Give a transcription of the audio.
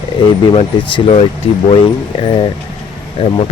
এই বিমানটি ছিল একটি বোয়িং।